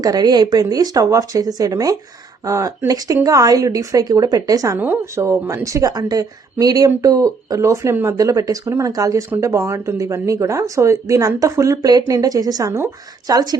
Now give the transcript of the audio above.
ఇంకా రెడీ అయిపోయింది. Stove off చేసేసేయడమే. Next ఇంకా ఆయిల్ డీప్ ఫ్రైకి కూడా పెట్టేశాను. సో మంచిగా అంటే మీడియం టు లో ఫ్లేమ్ మధ్యలో పెట్టేసుకుని మనం కాల్ చేసుకుంటే బాగుంటుంది ఇవన్నీ కూడా. సో దీని అంతా ఫుల్ ప్లేట్ నిండా చేసేసాను. చాలా చిన్న.